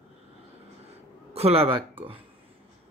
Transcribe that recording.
খোলা বাক্য।